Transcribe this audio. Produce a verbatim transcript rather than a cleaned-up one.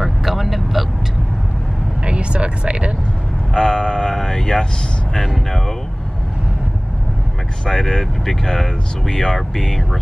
We're going to vote. Are you so excited? Uh, yes and no. I'm excited because we are being